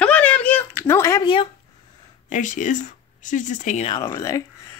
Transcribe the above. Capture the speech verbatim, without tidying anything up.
Come on, Abigail. No, Abigail. There she is. She's just hanging out over there.